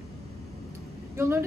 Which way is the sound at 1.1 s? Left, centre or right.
Centre.